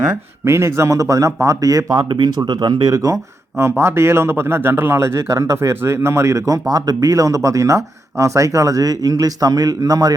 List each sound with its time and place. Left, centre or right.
0.4 s a man's voice: right
2.2 s speech: right
2.9 s speech: right
3.6 s a man's voice: right